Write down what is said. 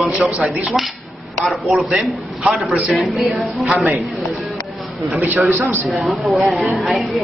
Shops like this one are all of them 100% handmade. Let me show you something.